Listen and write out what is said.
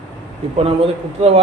இப்போ நம்ம வந்து குற்றவாளி.